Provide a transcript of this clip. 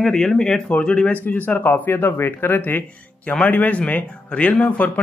Realme 8 4G device की वजह से काफ़ी ज़्यादा वेट कर रहे थे कि हमारे डिवाइस में Realme 4.